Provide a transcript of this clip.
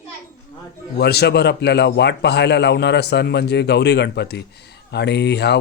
वर्षभर आपल्याला वाट पाहायला लावणारा सण म्हणजे गौरी गणपती आणि ह्या.